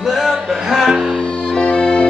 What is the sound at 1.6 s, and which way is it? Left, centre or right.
Music, left.